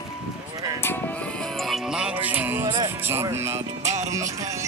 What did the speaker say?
My dreams jumping out the bottom of the.